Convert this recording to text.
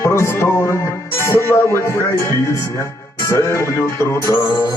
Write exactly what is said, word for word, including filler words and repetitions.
Простори, славить хай пісня землю труда.